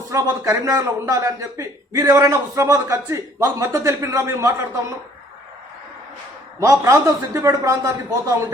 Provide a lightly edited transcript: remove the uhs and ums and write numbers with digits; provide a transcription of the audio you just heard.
హుస్నాబాద్ కరీంనగర్లో ఉండాలి అని చెప్పి మీరు ఎవరైనా హుస్నాబాద్కి వచ్చి మాకు మద్దతు తెలిపినరా? మేము మాట్లాడుతా ఉన్నాం. మా ప్రాంతం సిద్దిపేట ప్రాంతానికి పోతా ఉంటే.